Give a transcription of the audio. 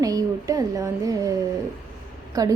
நெய் விட்டு அதில் வந்து கடுகு.